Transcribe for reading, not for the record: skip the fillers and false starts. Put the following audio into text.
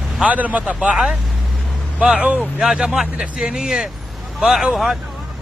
هذا المطب باعه، باعوه يا جماعة الحسينية، باعوه هذا.